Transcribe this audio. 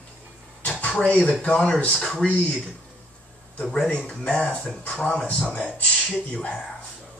To pray the goner's creed, the red ink math and promise on that shit you have.